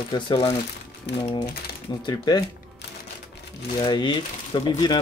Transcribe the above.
Coloquei o celular no tripé. E aí tô me virando.